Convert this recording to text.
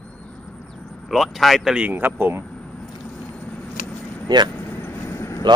เลาะชายตลิ่งครับผม เนี่ย